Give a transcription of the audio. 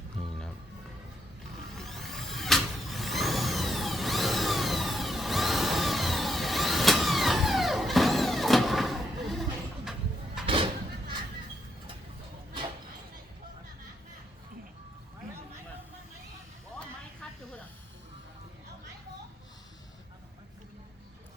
นี่นะครับ